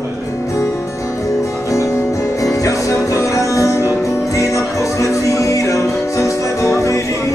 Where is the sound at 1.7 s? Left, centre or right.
Left.